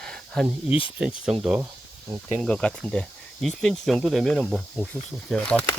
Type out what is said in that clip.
한 20cm 정도 되는 것 같은데, 20cm 정도 되면은 뭐 옥수수 제가 봤을